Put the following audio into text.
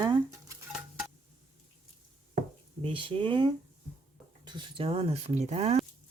매실 2수저 넣습니다.